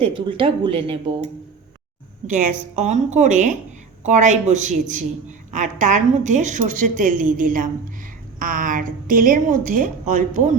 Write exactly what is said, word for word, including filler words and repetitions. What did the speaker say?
তেঁতুলটা গুলে নেব। Gas on করে কড়াই বসিয়েছি আর তার মধ্যে সর্ষের তেল দিয়ে দিলাম, আর তেলের মধ্যে অল্প।